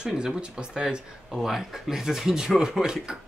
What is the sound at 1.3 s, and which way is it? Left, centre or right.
Speech, centre.